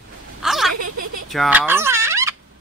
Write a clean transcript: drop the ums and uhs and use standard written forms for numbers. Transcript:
Čau.